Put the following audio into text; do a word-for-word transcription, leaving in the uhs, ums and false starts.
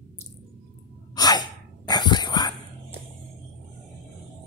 Hi everyone.